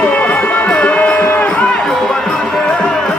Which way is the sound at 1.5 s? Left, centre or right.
Centre.